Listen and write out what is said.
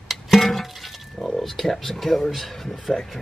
All those caps and covers from the factory.